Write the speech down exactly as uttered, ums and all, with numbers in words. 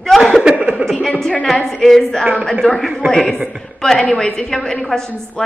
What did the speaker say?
The internet is um, a dark place. But anyways, if you have any questions, let